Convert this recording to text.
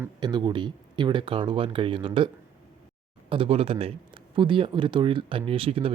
എന്നുകൂടി ഇവിടെ കാണുവാൻ കഴിയുന്നുണ്ട്. അതുപോലെ തന്നെ പുതിയ ഒരു തൊഴിൽ അന്വേഷിക്കുന്ന.